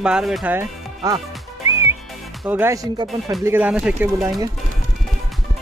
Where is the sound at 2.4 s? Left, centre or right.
Centre.